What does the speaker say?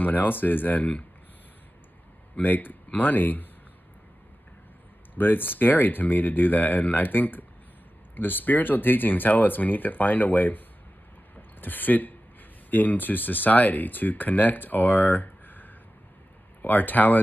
Else's and make money. But it's scary to me to do that. And I think the spiritual teachings tell us we need to find a way to fit into society, to connect our talents.